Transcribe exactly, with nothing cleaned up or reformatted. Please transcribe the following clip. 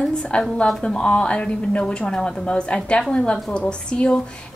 I love them all. I don't even know which one I want the most. I definitely love the little seal.